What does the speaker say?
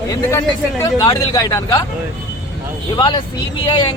ఎందుకంటే సిట్ గాడిదలు కాయడానికా? ఇవాళ సిబిఐ.